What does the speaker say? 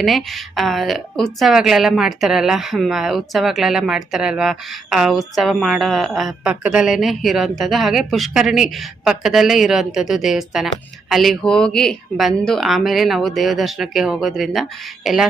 ಉತ್ಸವಗಳೆಲ್ಲ ಮಾಡ್ತಾರಲ್ವ, ಆ ಉತ್ಸವ ಮಾಡೋ ಪಕ್ಕದಲ್ಲೇ ಇರೋವಂಥದ್ದು. ಹಾಗೆ ಪುಷ್ಕರಣಿ ಪಕ್ಕದಲ್ಲೇ ಇರೋವಂಥದ್ದು ದೇವಸ್ಥಾನ. ಅಲ್ಲಿಗೆ ಹೋಗಿ ಬಂದು ಆಮೇಲೆ ನಾವು ದೇವ ದರ್ಶನಕ್ಕೆ ಹೋಗೋದ್ರಿಂದ ಎಲ್ಲ.